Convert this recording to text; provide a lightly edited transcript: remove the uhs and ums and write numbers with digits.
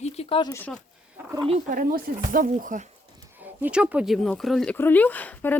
Які кажуть, що кролів переносять з-за вуха. Нічого подібного. Кролів переносять.